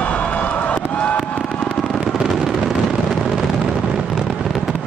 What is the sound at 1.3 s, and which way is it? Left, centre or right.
Fireworks, centre.